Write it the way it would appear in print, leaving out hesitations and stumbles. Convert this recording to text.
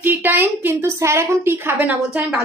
Tea time, কিন্তু sir এখন টি খাবে না, বলছে আমি।